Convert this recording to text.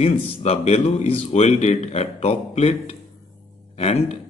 Since the bellow is welded at top plate and